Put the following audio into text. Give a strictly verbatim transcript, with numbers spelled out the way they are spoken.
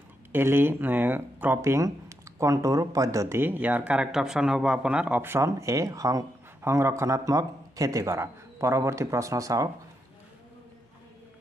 এলি ক্ৰপিং কণ্টুৰ পদ্ধতি। ইয়াৰ correct option হ'ব আপোনাৰ অপশ্যন এ, সংৰক্ষণাত্মক খেতি কৰা। পৰৱৰ্তী প্ৰশ্ন চাওক।